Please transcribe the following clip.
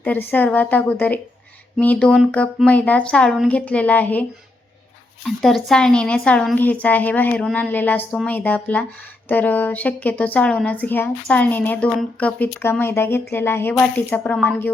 तर सर्वात अगोदर मी 2 कप मैदा चाळून घेतलेला आहे. तर चाळणीने चाळून घ्यायचा आहे, बाहेरून आणलेला असतो मैदा आपला, तर शक्यतो चाळूनच घ्या. चाळणीने 2 कप इतका मैदा घेतलेला आहे. वाटीचा प्रमाण घेऊ.